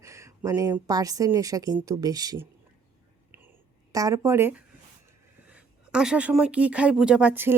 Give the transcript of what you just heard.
মানে পার্সের নেশা কিন্তু বেশি। তারপরে আসার সময় কী খাই বুঝে পাচ্ছিলাম।